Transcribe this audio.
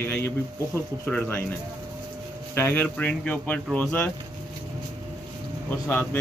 ये भी बहुत खूबसूरत डिज़ाइन है, टाइगर प्रिंट के ऊपर ट्राउज़र और साथ में।